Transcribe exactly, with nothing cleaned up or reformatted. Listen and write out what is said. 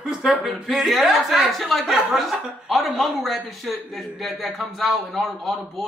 Yeah, that's what I'm saying. Shit like that, bro. Just all the mumble rapping shit that, that, that comes out and all the, all the bullshit.